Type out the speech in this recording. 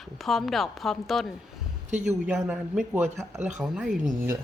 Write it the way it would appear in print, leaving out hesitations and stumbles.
พร้อมดอกพร้อมต้น จะอยู่ยาวนานไม่กลัวชะแล้วเขาไล่หนีเหรอ?